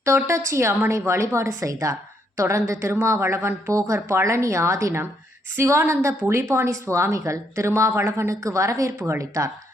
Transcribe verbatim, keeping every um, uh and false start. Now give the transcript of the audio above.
தொட்டச்சி அம்மனை வழிபாடு செய்தார். தொடர்ந்து திருமாவளவன் போகர் பழனி ஆதீனம் சிவானந்த புலிப்பாணி சுவாமிகள் திருமாவளவனுக்கு வரவேற்பு அளித்தார்.